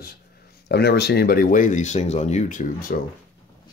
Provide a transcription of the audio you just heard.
I've never seen anybody weigh these things on YouTube, so.